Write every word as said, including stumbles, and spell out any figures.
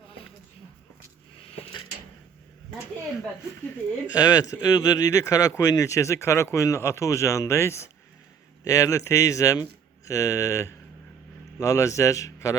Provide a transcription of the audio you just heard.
Ne diyeyim ben, türkü diyeyim. Evet, Iğdır ili Karakoyun ilçesi Karakoyunlu Ata Ocağı'ndayız. Değerli teyzem eee Lalazer Kara.